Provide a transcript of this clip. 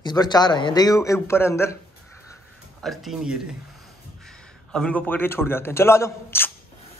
इस बार चार आए हैं, देखिए एक ऊपर है अंदर और तीन ये रहे। अब इनको पकड़ के छोड़ के आते हैं। चलो आ जाओ।